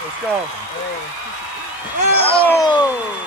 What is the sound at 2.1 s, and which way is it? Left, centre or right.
Speech, centre.